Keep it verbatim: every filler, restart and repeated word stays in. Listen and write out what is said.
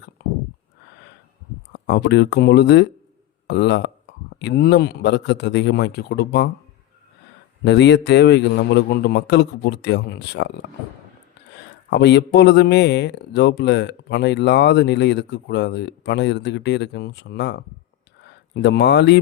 அப்படி இருக்கும் பொழுது அல்லாஹ் இன்னும் பரக்கத்தை அதிகமாக்கி கொடுப்பான். நிறைய தேவைகள் நம்மளுக்கு கொண்டு மக்களுக்கு பூர்த்தியாகும் இன்ஷா அல்லாஹ். அப்போ எப்பொழுதுமே ஜோப்பில் பணம் இல்லாத நிலை இருக்கக்கூடாது, பணம் இருந்துக்கிட்டே இருக்குன்னு சொன்னால் இந்த மாலி.